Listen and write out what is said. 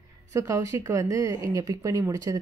So Kaushik வந்து இங்கே big பண்ணி முடிச்சதுக்கு.